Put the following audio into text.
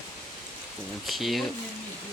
โอเคครับ